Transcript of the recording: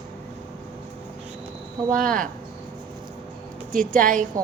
เพราะว่า จิตใจของ